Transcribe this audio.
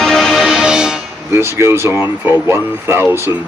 This goes on for 1,000